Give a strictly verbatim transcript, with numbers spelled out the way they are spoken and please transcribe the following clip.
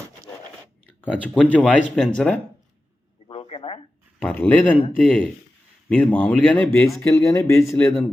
కొంచెం కొంచెం వాయిస్ పెంచరా? ఇప్పుడు ఓకేనా? పర్లేదంతే. మీది మామూలుగానే బేసికల్గానే బేస్ లేదనుకో.